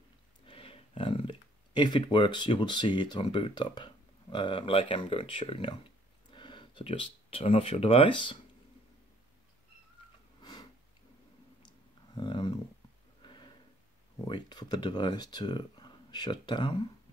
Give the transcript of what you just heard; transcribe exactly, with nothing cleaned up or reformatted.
And if it works, you will see it on boot up, um, like I'm going to show you now. So just turn off your device and wait for the device to shut down.